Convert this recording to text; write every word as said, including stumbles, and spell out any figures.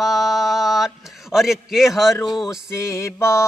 अरे के हरो से।